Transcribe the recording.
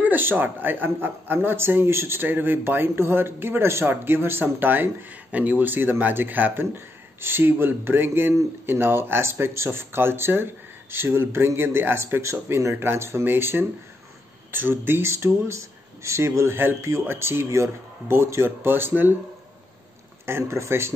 Give it a shot. I'm not saying you should straight away buy into her. Give it a shot. Give her some time and you will see the magic happen. She will bring in, aspects of culture. She will bring in the aspects of inner transformation. Through these tools, she will help you achieve both your personal and professional.